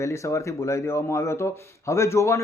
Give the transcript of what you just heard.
વહેલી સવારથી બોલાવી દેવામાં આવ્યો હતો. હવે જોવાનું.